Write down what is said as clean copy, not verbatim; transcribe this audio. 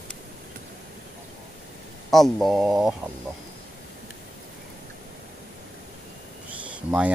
Allah, Allah. Lumayan.